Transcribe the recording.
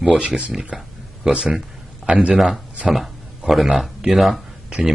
무엇이겠습니까? 그것은 앉으나 서나 걸으나 뛰나 주님.